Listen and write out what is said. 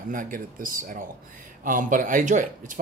I'm not good at this at all. But I enjoy it. It's fun.